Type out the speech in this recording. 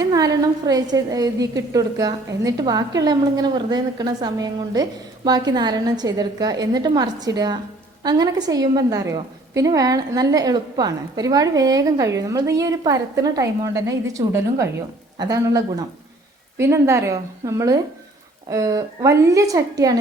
നാലെണ്ണം ഫ്രൈ ചെയ്ത് ഇതിലേക്ക് ഇട്ട് കൊടുക്കുക. എന്നിട്ട് ബാക്കിയുള്ള നമ്മളിങ്ങനെ വെറുതെ നിൽക്കുന്ന സമയം കൊണ്ട് ബാക്കി നാലെണ്ണം ചെയ്തെടുക്കുക. എന്നിട്ട് മറിച്ചിടുക. അങ്ങനെയൊക്കെ ചെയ്യുമ്പോൾ എന്താ അറിയോ, പിന്നെ നല്ല എളുപ്പമാണ്, പരിപാടി വേഗം കഴിയും. നമ്മളിത് ഈ ഒരു പരത്തുന്ന ടൈം കൊണ്ട് തന്നെ ഇത് ചുടലും കഴിയും. അതാണുള്ള ഗുണം. പിന്നെന്താ അറിയോ, നമ്മൾ വലിയ ചട്ടിയാണ്.